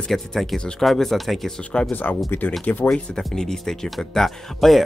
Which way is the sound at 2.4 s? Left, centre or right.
Left.